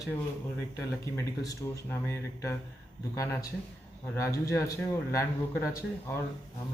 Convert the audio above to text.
ওর একটা lucky medical store নামের একটা দোকান আছে। আর রাজু যে আছে, ও ল্যান্ড ব্রোকার আছে। আর আমরা।